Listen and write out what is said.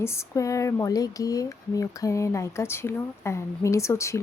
Square মলে গিয়ে আমি ওখানে নাইকা ছিল অ্যান্ড মিনিসো ছিল।